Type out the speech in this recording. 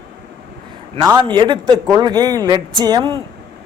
நாம் எடுத்த கொள்கை, லட்சியம்.